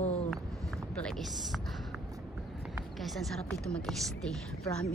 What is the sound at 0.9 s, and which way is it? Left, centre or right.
Speech, centre.